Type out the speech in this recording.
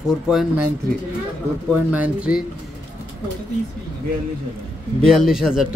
4.93, 4.93, 42,000।